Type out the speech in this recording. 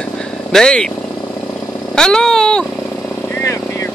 Nate! Hello! You're gonna pee your